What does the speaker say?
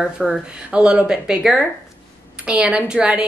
For a little bit bigger. And I'm dreading